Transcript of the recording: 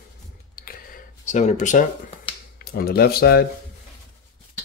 70% on the left side.